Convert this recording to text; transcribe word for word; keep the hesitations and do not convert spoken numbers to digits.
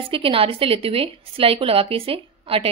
इसके किनारे से लेते हुए सिलाई को लगा के इसे अटैच।